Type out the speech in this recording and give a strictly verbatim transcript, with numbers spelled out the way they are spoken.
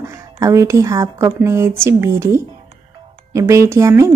ଆଉ ଏଇଠି half cup ନେଇଯାଇଛି ବିରି। ଏବେ ଏଇଠି ଆମେ।